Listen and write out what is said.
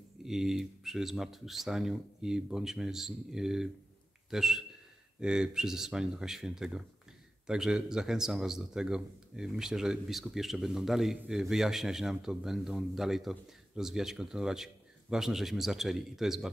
I przy zmartwychwstaniu i bądźmy też przy zesłaniu Ducha Świętego. Także zachęcam Was do tego. Myślę, że biskupi jeszcze będą dalej wyjaśniać nam to, będą dalej to rozwijać, kontynuować. Ważne, żeśmy zaczęli i to jest bardzo.